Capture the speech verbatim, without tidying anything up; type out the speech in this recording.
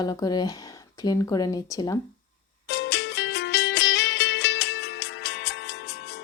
ভালো করে ক্লিন করে নিচ্ছিলাম।